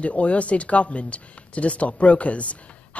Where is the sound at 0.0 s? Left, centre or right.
Left.